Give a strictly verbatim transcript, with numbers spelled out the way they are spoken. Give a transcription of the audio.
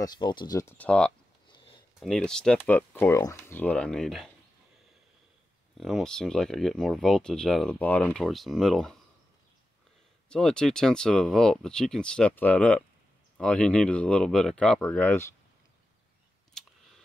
Less voltage at the top. I need a step-up coil is what I need. It almost seems like I get more voltage out of the bottom towards the middle. It's only two tenths of a volt, but you can step that up. All you need is a little bit of copper, guys.